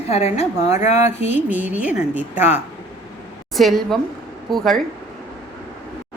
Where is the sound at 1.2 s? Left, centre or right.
Left.